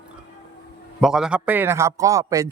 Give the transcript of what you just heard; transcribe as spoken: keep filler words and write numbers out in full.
บอกก่อนนะครับเป้นะครับก็เป็น